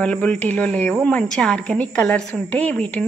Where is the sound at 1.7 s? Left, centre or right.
Left.